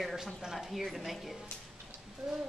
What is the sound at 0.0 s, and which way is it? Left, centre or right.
A woman's voice, centre.